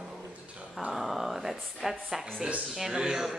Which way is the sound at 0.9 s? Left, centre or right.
Centre.